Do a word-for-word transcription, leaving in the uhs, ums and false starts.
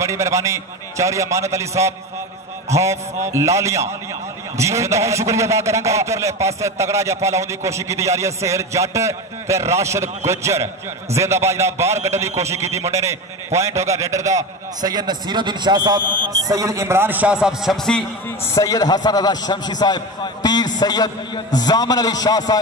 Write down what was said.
بڑی مہربانی چودھری امانت علی صاحب آف لالیاں جی۔ بہت شکریہ ادا کراں گا۔ ادھرلے پاسے تگڑا جپھا لاؤن دی کوشش کیتی جا رہی ہے، سہیل جٹ تے راشد گجر زندہ باد جناب۔ باہر کڈھن دی کوشش کیتی منڈے نے، پوائنٹ ہو گا ریڈر دا۔ سید نصیرالدین شاہ صاحب، سید عمران شاہ صاحب شمسی، سید حسن رضا شمسی صاحب، پیر سید ضامن علی شاہ صاحب۔